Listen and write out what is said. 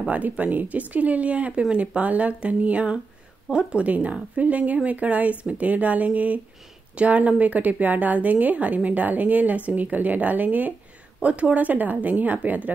हैदराबादी पनीर, जिसके लिए लिया यहाँ पे मैंने पालक, धनिया और पुदीना। फिर लेंगे हमें कढ़ाई, इसमें तेल डालेंगे, 4 लंबे कटे प्याज डाल देंगे, हरी मिर्च डालेंगे, लहसुन की कलियाँ डालेंगे और थोड़ा सा डाल देंगे यहाँ पे अदरक।